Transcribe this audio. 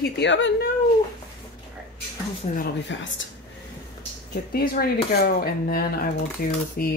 Heat the oven, no! All right, hopefully that'll be fast. Get these ready to go, and then I will do the